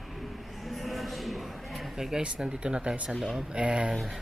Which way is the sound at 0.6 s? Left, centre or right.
Centre.